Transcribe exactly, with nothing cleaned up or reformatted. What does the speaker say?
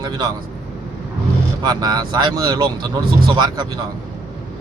ครับพี่น้อง สะพานหนาซ้ายมือลงถนนสุขสวัสดิ์ครับพี่น้อง